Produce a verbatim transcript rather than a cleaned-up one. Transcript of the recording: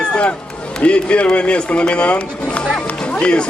И первое место номинант Киевский.